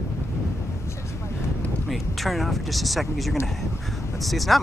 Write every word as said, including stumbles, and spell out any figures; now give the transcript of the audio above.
Let me turn it off for just a second because you're gonna, let's see, it's not.